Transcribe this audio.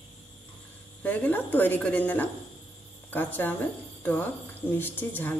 হয়ে গেল, তৈরি করে নিলাম কাঁচা আমের টক মিষ্টি ঝাল।